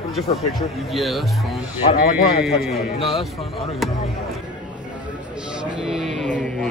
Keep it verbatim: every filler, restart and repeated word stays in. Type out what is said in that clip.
Just for a picture? Yeah, that's fine. I, I like when I touch it. No, that's fine. I don't even know.